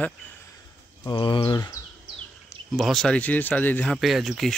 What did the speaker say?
और बहुत सारी चीज़ें शायद यहाँ पे एजुकेशन।